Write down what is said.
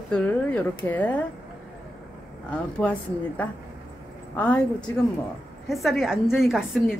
들 이렇게 보았습니다. 아이고, 지금 뭐 햇살이 완전히 갔습니다.